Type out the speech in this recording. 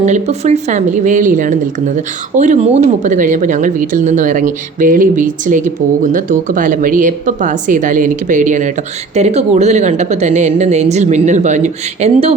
ഞങ്ങളിപ്പോൾ full family വേളിയിലാണ് നിൽക്കുന്നത്. ഒരു 3:30 കഴിഞ്ഞപ്പോൾ ഞങ്ങൾ വീട്ടിൽ നിന്നും ഇറങ്ങി വേളി ബീച്ചിലേക്ക് പോകുന്ന തൂക്കുപാലം വഴി എപ്പോൾ പാസ് ചെയ്താലും എനിക്ക് പേടിയാണ് കേട്ടോ. തിരക്ക് കൂടുതൽ കണ്ടപ്പോൾ തന്നെ എന്റെ നെഞ്ചിൽ മിന്നൽ പാഞ്ഞു. എന്തോ.